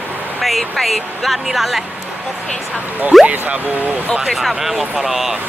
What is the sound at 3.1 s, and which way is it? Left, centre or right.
Speech, centre.